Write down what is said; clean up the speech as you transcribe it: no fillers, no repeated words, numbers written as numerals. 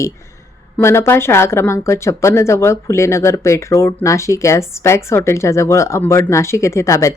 मनपा शाळा क्रमांक 56 जवळ, फुलेनगर पेठ रोड, नाशिक या स्पॅक्स हॉटेलच्या जवळ, अंबड, नाशिक येथे ताब्यात.